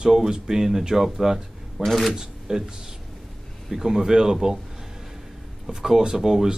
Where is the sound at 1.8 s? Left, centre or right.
Centre.